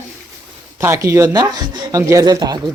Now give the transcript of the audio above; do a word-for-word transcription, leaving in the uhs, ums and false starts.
થાકી ગયો ના, આમ ઘેર જઈને થાકું.